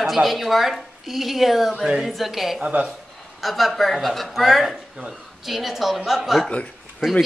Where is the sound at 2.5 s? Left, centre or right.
Right.